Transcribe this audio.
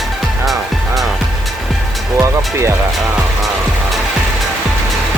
อ้าวอ้าว กลัวก็เปียกอ่ะอ้าวอ้าวอ้าว